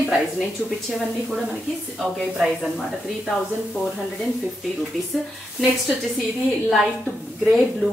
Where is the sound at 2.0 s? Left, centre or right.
Centre.